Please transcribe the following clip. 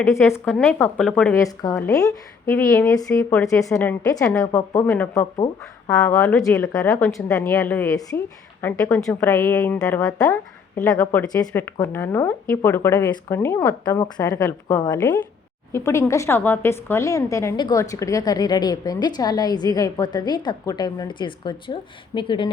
Ready చేసుకున్న ఈ పప్పుల పొడి వేసుకోవాలి. ఇవి ఏమేసి పొడి చేశానంటే శనగపప్పు, మినపప్పు, ఆవాలు, జీలకర్ర, కొంచెం ధనియాలు వేసి అంటే కొంచెం ఫ్రై అయిన తర్వాత ఇలాగ పొడి చేసి పెట్టుకున్నాను. ఈ పొడి కూడా వేసుకొని మొత్తం ఒకసారి కలుపుకోవాలి. ఇప్పుడు ఇంకా స్టవ్ ఆపేసుకోవాలి. అంతేనండి, గోరుచిక్కుడుకాయ కర్రీ రెడీ అయిపోయింది. చాలా ఈజీగా అయిపోతుంది, తక్కువ టైంలోనే చేసుకోవచ్చు. మీకు వీడియో.